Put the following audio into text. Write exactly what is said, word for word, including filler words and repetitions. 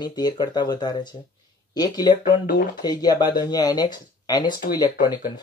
તેર કરતાં વધારે છે. એક ઇલેક્ટ્રોન દૂર થઈ ગયા બાદ અહીંયા N X N S two electronic.